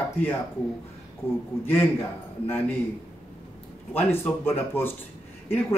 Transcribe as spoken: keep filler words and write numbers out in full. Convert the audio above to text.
Pia ku, ku, kujenga nani one stop border post ili.